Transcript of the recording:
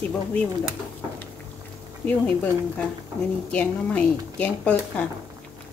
สิบ่วิวดอก วิวให้เบิ่งค่ะ มื้อนี้แกงหน่อไม้ แกงเปอะค่ะ